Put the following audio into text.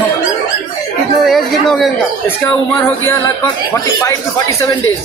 कितने एज कितना हो गया इनका? इसका उम्र हो गया लगभग 45 to 47 days.